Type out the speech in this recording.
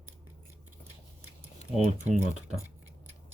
좋은 것 같다.